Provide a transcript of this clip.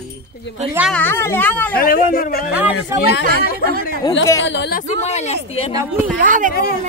Hágale, hágale. Dale vos, Norma, dale. Los tololos sí mueven las tierras. Mira, ve cómo me